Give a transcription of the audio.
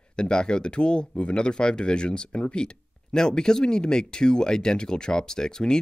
Then back out the tool, move another 5 divisions, and repeat. Now, because we need to make two identical chopsticks, we need